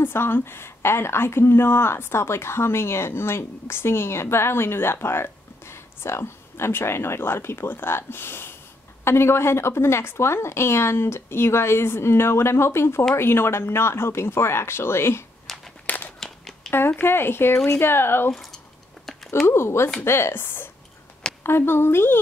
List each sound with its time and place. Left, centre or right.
0.0 s a woman's voice: left
15.5 s a sound: centre
16.7 s a woman's voice: left
18.3 s speech: centre
19.4 s a woman's voice: left